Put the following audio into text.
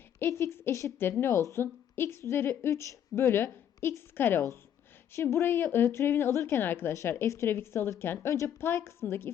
Fx eşittir ne olsun? X üzeri 3 bölü x kare olsun. Şimdi burayı türevini alırken arkadaşlar, f türev x alırken önce pay kısmındaki